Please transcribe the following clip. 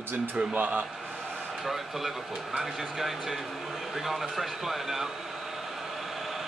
Into him like that. Throw in for Liverpool. Manager's going to bring on a fresh player now.